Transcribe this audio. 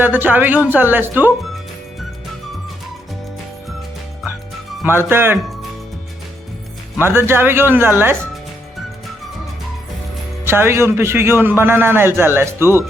आता चावी घेऊन चाललायस तू? मार्तंड, मार्तंड, चावी घेऊन चाललायस? चावी घेऊन, पिशवी घेऊन बनाना आणायला चाललायस तू?